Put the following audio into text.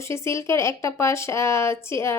সিল্কের একটা পাশ।